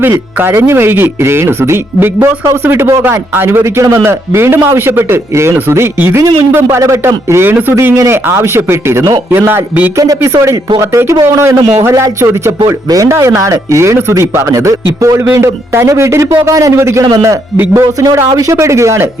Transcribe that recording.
കരഞ്ഞു മെഴുകി Renusudhi. Big boss house വിട്ടുപോകാൻ അനുവദിക്കണമെന്ന് വീണ്ടും ആവശ്യപ്പെട്ട് രേണുസുധി. ഇതിനു മുൻപും പലവട്ടം രേണുസുധി ഇങ്ങനെ ആവശ്യപ്പെട്ടിരുന്നു. എന്നാൽ വീക്കെൻഡ് എപ്പിസോഡിൽ പുറത്തേക്ക് പോകണോ എന്ന് മോഹൻലാൽ ചോദിച്ചപ്പോൾ വേണ്ട എന്നാണ് രേണുസുധി പറഞ്ഞത്. ഇപ്പോൾ വീണ്ടും തന്നെ വീട്ടിൽ പോകാൻ അനുവദിക്കണമെന്ന് ബിഗ് ബോസിനോട് ആവശ്യപ്പെടുകയാണ്.